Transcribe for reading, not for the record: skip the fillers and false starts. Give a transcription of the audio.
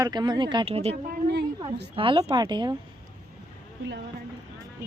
કે મને કાઢવા દે. હાલો પાટે હેલો.